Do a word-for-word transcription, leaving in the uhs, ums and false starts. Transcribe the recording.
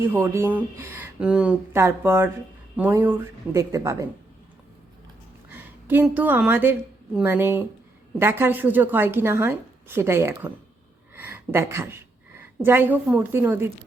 হরিণ, তারপর ময়ূর দেখতে পাবেন। কিন্তু আমাদের মানে দেখার সুযোগ হয় কি না হয় সেটাই এখন দেখার। যাই হোক, মূর্তি নদী।